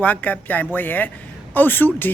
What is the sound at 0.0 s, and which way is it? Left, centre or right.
Speech, left.